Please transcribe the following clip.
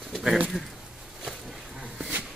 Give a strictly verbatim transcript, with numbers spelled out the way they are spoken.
Right here.